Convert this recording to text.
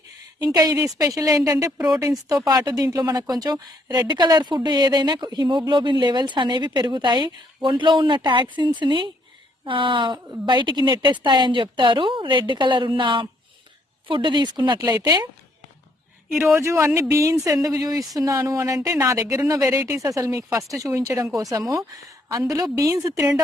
ఇంకా ఇది స్పెషల్ ఏంటంటే ప్రోటీన్స్ తో పాటు దీంట్లో మనకు కొంచెం red colour food ఏదైనా హిమోగ్లోబిన్ లెవెల్స్ అనేవి పెరుగుతాయి. ఒంట్లో ఉన్న టాక్సిన్స్ ని బయటికి నెట్టేస్తాయని చెప్తారు రెడ్ కలర్ ఉన్న ఫుడ్ తీసుకున్నట్లయితే. ఈరోజు అన్ని బీన్స్ ఎందుకు చూపిస్తున్నాను అని అంటే నా దగ్గర ఉన్న వెరైటీస్ అసలు మీకు ఫస్ట్ చూపించడం కోసము. అందులో బీన్స్ తినడం.